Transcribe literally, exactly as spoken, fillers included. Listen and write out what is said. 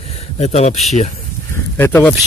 Это вообще, это вообще.